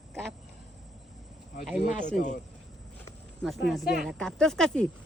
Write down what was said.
काप. आई मग असून दे. मसनात गेला कापतोस कशी?